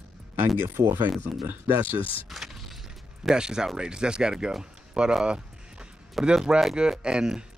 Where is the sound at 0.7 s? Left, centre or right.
Right.